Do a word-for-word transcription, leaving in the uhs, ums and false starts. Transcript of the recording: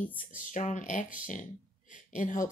Strong action in hopes.